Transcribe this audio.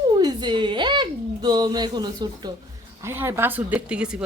ওই যে একদম এখনো ছোট্ট। হায় হায়, বাছুর দেখতে গেছি।